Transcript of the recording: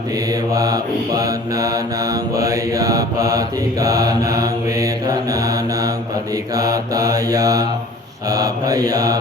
devā uppannānaṃ veyyābādhikānaṃ vedanānaṃ paṭighātāya,